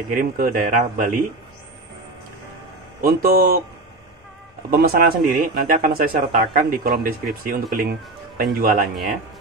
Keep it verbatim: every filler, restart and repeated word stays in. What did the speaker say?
Kirim ke daerah Bali. Untuk pemesanan sendiri nanti akan saya sertakan di kolom deskripsi untuk link penjualannya.